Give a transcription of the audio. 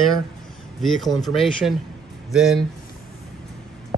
There, vehicle information, VIN.